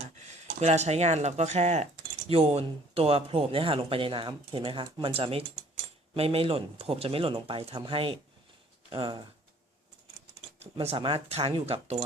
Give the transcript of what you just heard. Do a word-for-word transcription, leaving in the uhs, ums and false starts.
เวลาใช้งานเราก็แค่โยนตัว probe เนี่ยค่ะลงไปในน้ำเห็นไหมคะ มันจะไม่ ไม่ไม่หล่น probe จะไม่หล่นลงไปทำให้ เอ่อ มันสามารถค้างอยู่กับตัว